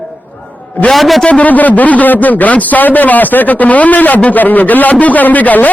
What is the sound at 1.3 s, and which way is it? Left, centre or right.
A man's voice, left.